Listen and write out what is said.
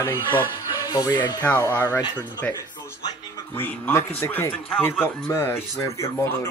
Bobby and Cal are entering the pits. Look at the king. He's got merged with the model.